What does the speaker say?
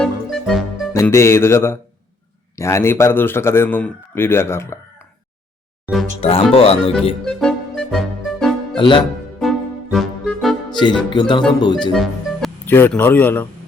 നിന്റെ ഏത് കഥ? ഞാൻ ഈ പരദൂഷണ കഥയൊന്നും വീഡിയോ ആക്കാറില്ല. താൻ പോവാൻ നോക്കിയേ. അല്ല, ശരിക്കും എന്താണ് സംഭവിച്ചത്? ചേട്ടനറിയാലോ.